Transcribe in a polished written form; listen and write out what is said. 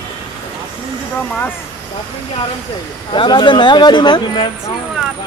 Jasmine जी थोड़ा मास। Jasmine जी आराम से आइए। क्या बात है, नया गाड़ी मैम।